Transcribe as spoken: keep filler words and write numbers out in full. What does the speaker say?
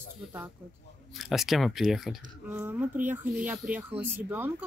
Вот так вот. А с кем вы приехали? Э, Мы приехали, я приехала с ребенком.